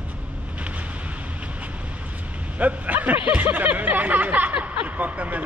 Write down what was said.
Hup. Je pakt hem met.